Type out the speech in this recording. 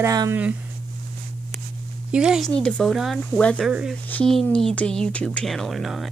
You guys need to vote on whether he needs a YouTube channel or not.